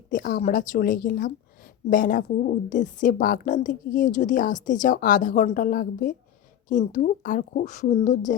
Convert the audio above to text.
আমরা চলে গেলাম বেনাপুর উদ্দেশ্যে। বাগনান থেকে গিয়ে যদি আসতে চাও আধা ঘন্টা লাগবে কিন্তু, আর খুব সুন্দর।